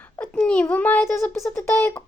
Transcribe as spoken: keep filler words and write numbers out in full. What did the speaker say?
От ні, ви маєте записати так, як.